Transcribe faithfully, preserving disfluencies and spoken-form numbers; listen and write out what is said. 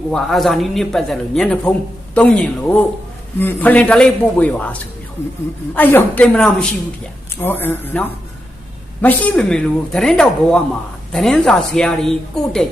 ဟိုအာဇာနည်နေ့ပတ်သက်လို့မျက်နှာဖုံးသုံးညင်လို့ဖလင်တလိပ်ပို့ပေးပါဆိုပြီးတော့အဲ့တော့ကင်မရာမရှိဘူးဗျ ဩအင်း နော်မရှိပေမဲ့လို့သတင်းထောက်ဘဝမှာသတင်းစာဆရာတွေကိုယ့်တဲ့။